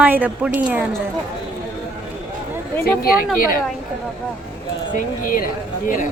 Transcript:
இதை புடிங்க அந்த. செங்கீரை, கீரை. செங்கீரை கீரை.